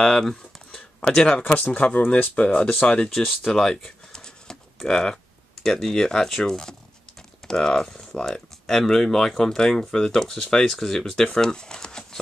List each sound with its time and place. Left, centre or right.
0.0 s speech: centre
1.4 s speech: left
3.4 s pigeon: centre
7.2 s speech: centre